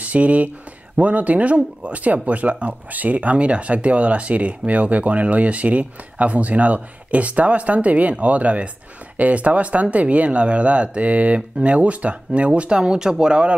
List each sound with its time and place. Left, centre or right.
0.0 s speech: right